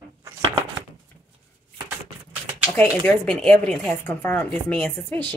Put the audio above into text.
Okay, and there's been evidence has confirmed this man's suspicion.